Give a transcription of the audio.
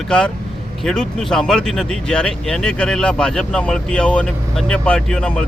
સરકાર ખેડૂતનું સાંભળતી નથી, જ્યારે એને કરેલા ભાજપના મળતિયાઓ અને અન્ય પાર્ટીઓના.